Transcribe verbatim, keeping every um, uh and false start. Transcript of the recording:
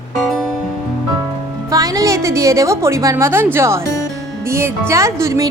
Finally এতে দিয়ে দেবো পরিমাণ মতন জল। দিয়ে জাস্ট দু মিনিট।